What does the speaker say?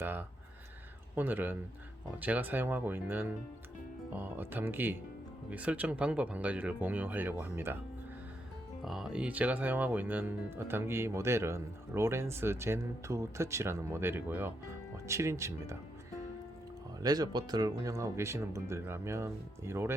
오늘은 제가 사용하고 있는 어탐기 설정 방법 한 가지를 공유하려고 합니다. 이 제가 사용하고 있는 어탐기 모델은 로렌스 젠2 터치라는 모델이고요. 7인치입니다. 레저보트를 운영하고 계시는 분들이라면 이